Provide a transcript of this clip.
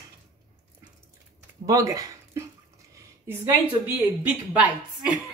Burger. It's going to be a big bite.